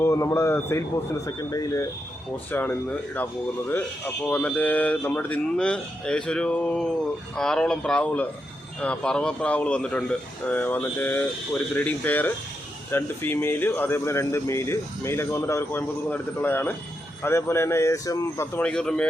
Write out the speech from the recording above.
നമ്മുടെ സെയിൽ പോസ്റ്റിന്റെ സെക്കൻഡ് ഡേയിലെ പോസ്റ്റാണ് ഇന്ന് ഇടാൻ പോകുന്നത്. അപ്പോൾ വന്നിട്ട് നമ്മുടെ അടുത്ത് ഇന്ന് ഏകദേശം ഒരു 6ഓളം പ്രാവുകൾ, പറവ പ്രാവുകൾ വന്നിട്ടുണ്ട്. വന്നിട്ട് ഒരു ബ്രീഡിങ് പെയർ, 2 ഫീമെയിൽ, അതേപോലെ 2 മെയിലൊക്കെ വന്നിട്ട് അവർ കോയമ്പത്തൂർ നിന്ന് എടുത്തിട്ടുള്ളതാണ്. അതേപോലെ തന്നെ ഏകദേശം 10 മണിക്കൂറിന്.